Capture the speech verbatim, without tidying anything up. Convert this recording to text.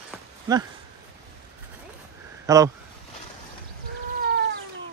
No. Hello.